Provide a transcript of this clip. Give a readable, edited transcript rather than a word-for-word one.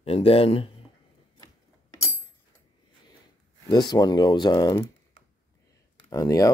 And then this one goes on the